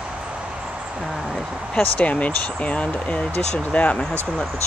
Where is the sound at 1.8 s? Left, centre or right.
Left.